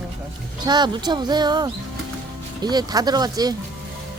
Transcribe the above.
자, 묻혀보세요. 이제 다 들어갔지?